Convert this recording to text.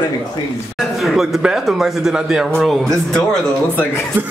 Look, the bathroom nicer than our damn room. This door though looks like.